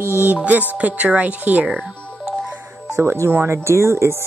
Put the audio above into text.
Be this picture right here. So what you want to do is